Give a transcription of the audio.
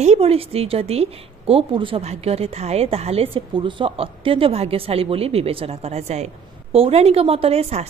ଏହିଭଳି ସ୍ତ୍ରୀ ଯଦି କେଉଁ ପୁରୁଷ ଭାଗ୍ୟରେ ଥାଏ, ତାହେଲେ ସେ ପୁରୁଷ ଅତ୍ୟନ୍ତ ଭାଗ୍ୟଶାଳୀ ବୋଲି ବିବେଚନା କରାଯାଏ। ପୌରାଣିକ ମତରେ।